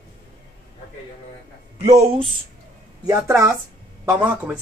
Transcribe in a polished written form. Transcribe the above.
Globus y atrás vamos a comenzar.